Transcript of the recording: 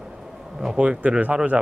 고객들을 사로잡.